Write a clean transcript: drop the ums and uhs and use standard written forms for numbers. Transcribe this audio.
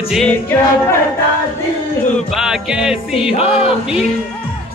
मुझे क्या पता दिलरुबा कैसी होगी।